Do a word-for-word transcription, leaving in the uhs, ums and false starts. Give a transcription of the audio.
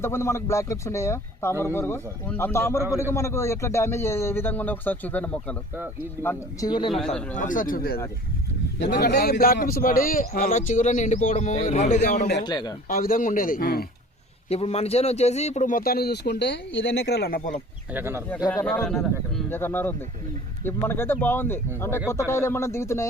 ఇంతకుముందు మనకు black trips ఉండేయా? తామర పురుగు. ఆ తామర పురుగు మనకు ఎట్లా డ్యామేజ్ ఏ విధంగా ఉందో ఒకసారి చూపండి మొక్కలు. చిగురులేని ఒకసారి చూపేది. ఎందుకంటే ఈ బ్లాక్ ట్రిప్స్ పడి అలా చిగురుని ఎండిపోవడము, రెడ్డి కావడము ఆ విధంగా ఉండేది. ఇప్పుడు మన చేను వచ్చేసి ఇప్పుడు మొత్తానికి చూసుకుంటే ఇది ఎన్ని ఎకరాలు అన్న పొలం? ఎకరన్నర ఉంది. ఎకరన్నర ఉంది. ఇప్పుడు మనకైతే బాగుంది. అంటే కొత్త కాయలు ఏమన్నా దిగుతున్నాయి?